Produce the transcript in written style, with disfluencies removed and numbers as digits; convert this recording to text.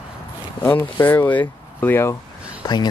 On the fairway. Leo playing his